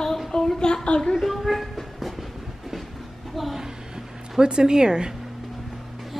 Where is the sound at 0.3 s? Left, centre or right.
Centre.